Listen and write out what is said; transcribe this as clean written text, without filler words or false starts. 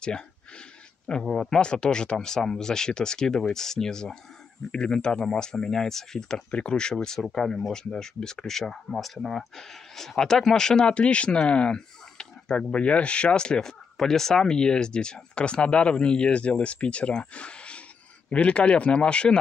Вот. Масло тоже там сам защита скидывается снизу. Элементарно масло меняется, фильтр прикручивается руками, можно даже без ключа масляного. А так машина отличная. Как бы я счастлив по лесам ездить. В Краснодар в ней ездил из Питера. Великолепная машина.